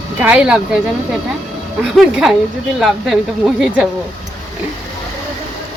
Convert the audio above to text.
গায়ে লাভ দেয় জানো তো এটা, আমার গায়ে যদি লাভ দেয় আমি তো মরে যাবো।